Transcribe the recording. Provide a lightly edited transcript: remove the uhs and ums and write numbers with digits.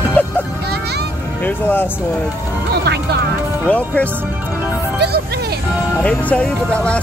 Here's the last one. Oh my gosh. Well, Chris. Stupid. I hate to tell you, but that last